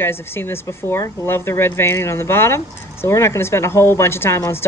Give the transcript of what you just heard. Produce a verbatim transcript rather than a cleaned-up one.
Guys have seen this before. Love the red veining on the bottom. So we're not gonna spend a whole bunch of time on stuff.